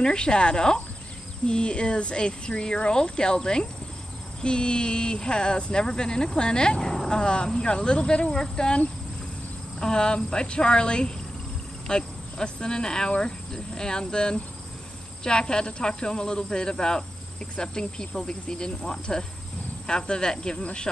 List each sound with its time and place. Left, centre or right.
0.0 s speech: centre